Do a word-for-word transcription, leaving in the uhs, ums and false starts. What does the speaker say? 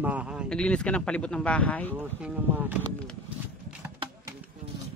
Bahay. Naglinis ka ng palibot ng bahay. Oo, sino.